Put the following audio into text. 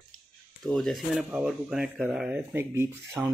तो जैसे मैंने पावर को कनेक्ट करा है, इसमें एक बीप साउंड।